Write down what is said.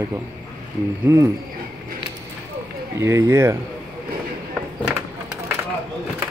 Yeah.